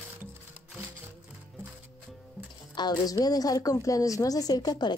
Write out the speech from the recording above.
Ahora os voy a dejar con planos más de cerca para